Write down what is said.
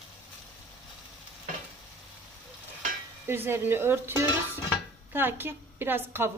Üzerini örtüyoruz. Ta ki biraz kavrulsun.